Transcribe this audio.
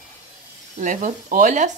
Levanta, olha.